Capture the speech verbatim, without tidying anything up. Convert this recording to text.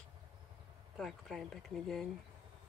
Tak, prajem pekný deň.